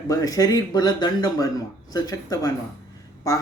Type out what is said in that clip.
शरीर बलदंड बनवा, सशक्त बनवा.